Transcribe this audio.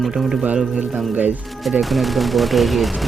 মোটামুটি ভালো খেলতাম গাইস, এটা এখন একদম বট হয়ে গিয়েছে।